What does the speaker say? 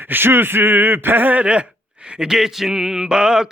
Şu süpere geçin bak.